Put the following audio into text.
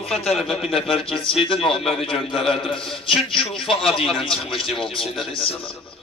Kufa tərəfə bir nəfər getsəydi, naməni göndərərdim. Çünki Kufa adı ilə çıxmışdı İmam Hüseyn əleyhissalam.